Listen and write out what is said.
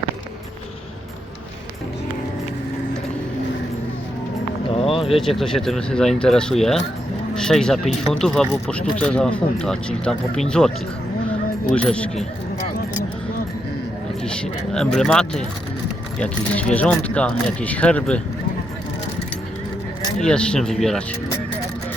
No, wiecie, kto się tym zainteresuje. 6 za 5 funtów albo po sztuce za funta, czyli tam po 5 zł. Łyżeczki. Jakieś emblematy, jakieś zwierzątka, jakieś herby. I jest z czym wybierać.